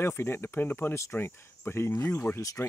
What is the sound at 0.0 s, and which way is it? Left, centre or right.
Speech, left.